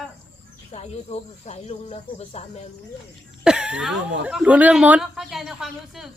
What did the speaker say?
ภาษายูทูบภาษาลุงนะพูดภาษาแมวรู้เรื่อง รู้เรื่องหมด รู้เรื่องหมด เข้าใจในความรู้สึก